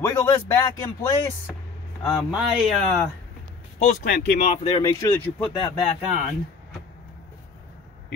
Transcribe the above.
Wiggle this back in place. My hose clamp came off of there. Make sure that you put that back on.